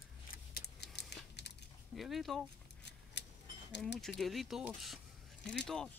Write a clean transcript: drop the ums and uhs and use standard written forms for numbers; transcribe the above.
Hielito. Hay muchos hielitos. Hielitos.